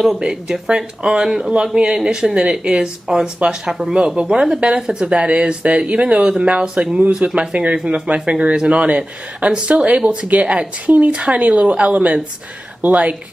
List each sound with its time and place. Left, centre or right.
0.2 s speech: centre